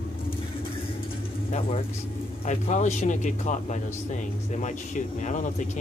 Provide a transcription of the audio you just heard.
That works. I probably shouldn't get caught by those things. They might shoot me. I don't know if they can.